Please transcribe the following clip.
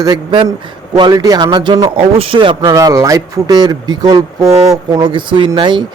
দেখবেন কোয়ালিটি আনার জন্য অবশ্যই আপনারা লাইভ ফুডের বিকল্প কোনো কিছুই নাই।